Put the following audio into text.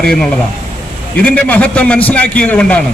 എന്നുള്ളതാണ്. ഇതിന്റെ മഹത്വം മനസ്സിലാക്കിയത് കൊണ്ടാണ്.